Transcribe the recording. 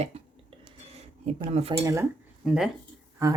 இப்போ நம்ம ஃபைனலாக இந்த.